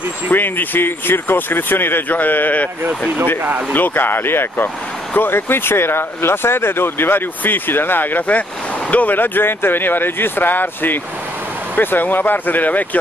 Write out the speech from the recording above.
15 circoscrizioni locali, ecco. E qui c'era la sede di vari uffici dell'anagrafe dove la gente veniva a registrarsi. Questa è una parte della vecchia